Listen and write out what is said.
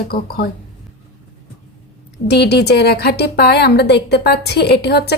একক হয়। ডিডি যে রেখাটি পাই আমরা দেখতে পাচ্ছি এটি হচ্ছে।